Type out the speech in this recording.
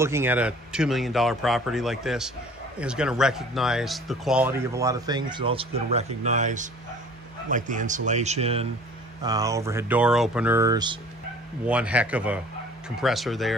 Looking at a $2 million property like this is going to recognize the quality of a lot of things. It's also going to recognize like the insulation, overhead door openers, one heck of a compressor there.